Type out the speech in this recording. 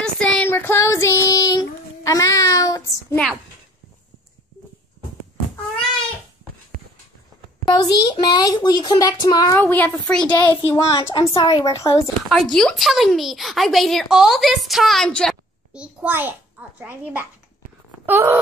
Madison, we're closing. I'm out. Now. All right. Rosie, Meg, will you come back tomorrow? We have a free day if you want. I'm sorry, we're closing. Are you telling me I waited all this time just... Be quiet. I'll drive you back. Oh.